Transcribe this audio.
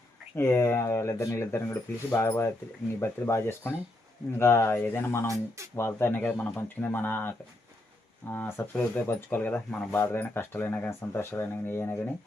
వాళ్ళిద్దరిని వీళ్ళిద్దరిని కూడా పిలిచి బాగా బాగా నీ బర్త్డే బాగా చేసుకొని, ఇంకా ఏదైనా మనం వాళ్ళతోనే కదా మనం పంచుకునే, మన సబ్స్క్రైబర్తో పంచుకోవాలి కదా. మన బాధలైనా కష్టాలైనా కానీ సంతోషాలైనా కానీ ఏమైనా కానీ.